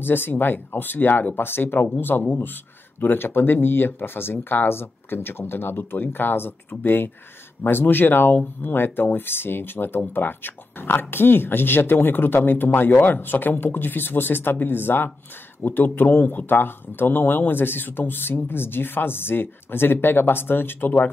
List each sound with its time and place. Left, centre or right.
0.0 s speech: left